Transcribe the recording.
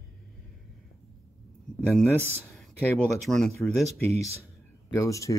Then this cable that's running through this piece goes to